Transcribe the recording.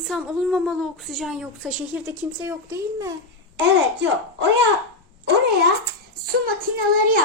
İnsan olmamalı oksijen yoksa şehirde kimse yok değil mi? Evet, yok. Oraya su makineleri.